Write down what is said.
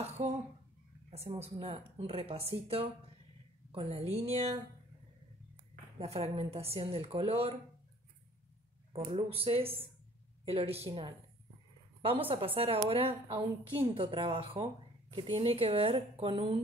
Hacemos un repasito con la línea, la fragmentación del color, por luces, el original. Vamos a pasar ahora a un quinto trabajo que tiene que ver con un